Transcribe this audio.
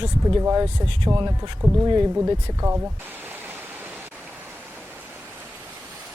Дуже сподіваюся, що не пошкодую і буде цікаво.